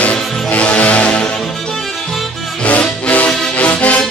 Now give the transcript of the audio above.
(no speech)